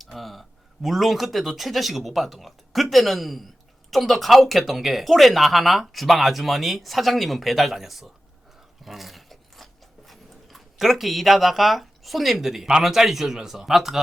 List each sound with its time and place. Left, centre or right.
0.0 s a man's voice: centre
8.8 s a sound: centre
10.1 s speech: centre